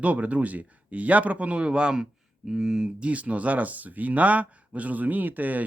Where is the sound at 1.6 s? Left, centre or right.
Right.